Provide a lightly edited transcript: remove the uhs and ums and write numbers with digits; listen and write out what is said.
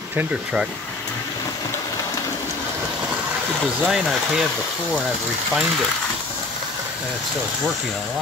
Tender truck. The design I've had before, and I've refined it, and so it's working a lot.